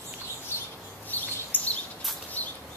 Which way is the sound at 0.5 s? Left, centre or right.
Left.